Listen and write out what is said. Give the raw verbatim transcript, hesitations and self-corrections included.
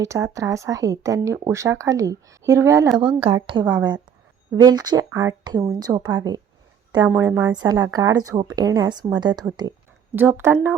चा त्रास आहे त्यांनी उशाखाली हिरव्या लवंगा ठेवाव्यात. वेलची आत ठेवून झोपावे. त्यामुळे माणसाला गाढ झोप येण्यास मदत होते. झोपताना.